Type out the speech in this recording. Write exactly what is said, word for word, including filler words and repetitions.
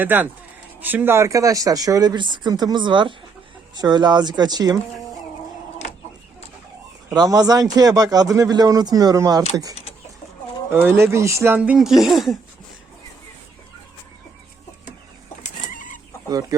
Neden? Şimdi arkadaşlar şöyle bir sıkıntımız var. Şöyle azıcık açayım. Ramazan K, bak adını bile unutmuyorum artık. Öyle bir işlendin ki. Dur.